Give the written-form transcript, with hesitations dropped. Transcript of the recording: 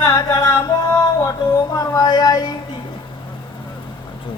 દાડામાં auto મારવા આવી હતી.